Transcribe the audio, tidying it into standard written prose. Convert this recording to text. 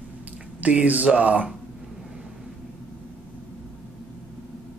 These